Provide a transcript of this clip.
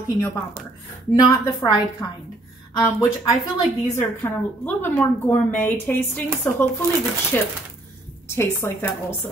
Jalapeno popper, not the fried kind, which I feel like these are kind of a little bit more gourmet tasting. So hopefully the chip tastes like that also.